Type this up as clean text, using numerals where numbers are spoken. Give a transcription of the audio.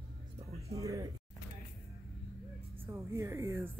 So here is.